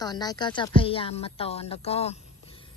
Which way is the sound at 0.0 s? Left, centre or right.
Centre.